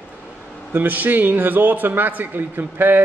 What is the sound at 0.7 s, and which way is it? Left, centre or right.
A man's voice, right.